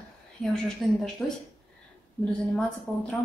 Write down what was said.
Я уже жду не дождусь. Буду заниматься по утрам.